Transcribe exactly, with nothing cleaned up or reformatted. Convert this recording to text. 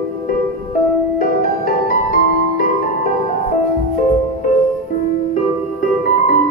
(no speech)